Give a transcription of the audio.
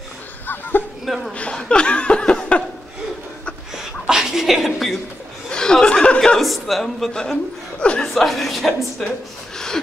Never mind. I can't do that. I was gonna ghost them, but then I decided against it.